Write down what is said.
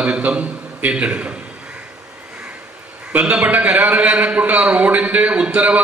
ഉത്തരവാദിത്തം ഏറ്റെടുക്കണം. ബന്ധപ്പെട്ട കരാറുകാരനെ കൊണ്ട് ആ റോഡിന്റെ.